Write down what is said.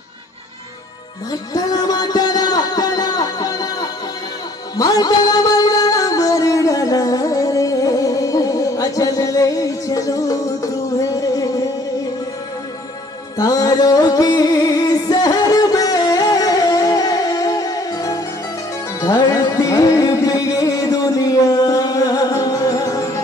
मार डाला मार डाला मार डाला मार डाला मार डाला रे, अचल ले चलो तुम्हें तारों की शहर में, धरती पे ये दुनिया।